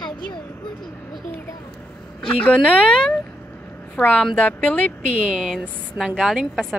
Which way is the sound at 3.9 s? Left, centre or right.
Centre.